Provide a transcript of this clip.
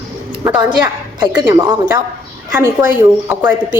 มาตอนเจี้ย ใผกึ๊ดหยังบ่ออกนะเจ้า ถ้ามีกล้วยอยู่ เอากล้วยไปปิ้